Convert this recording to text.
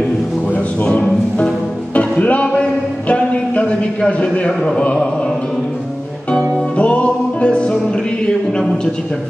El corazón. La ventanita de mi calle de arrabal, donde sonríe una muchachita.